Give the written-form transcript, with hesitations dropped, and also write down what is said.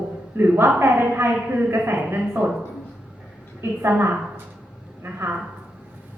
หรือว่าแปลเป็นไทยคือกระแสเงินสด อิสระ นะคะ